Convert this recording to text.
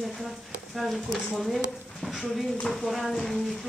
Яка каже, подзвонив, що він вже поранений, ніхто.